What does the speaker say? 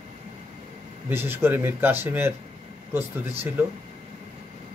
বিশেষ করে মীর কাসিমের প্রস্তুতি ছিল।